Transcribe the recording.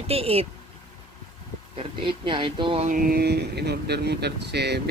38. 38 nga. Ito ang in-order mo, 37.